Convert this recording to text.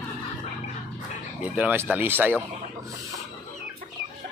Dito naman sa Talisay, oh.